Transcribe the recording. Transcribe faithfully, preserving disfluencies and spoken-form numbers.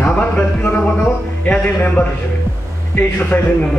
আমার ব্যক্তিগত মতামত as a member হিসেবে, এই সোসাইটির মেম্বার।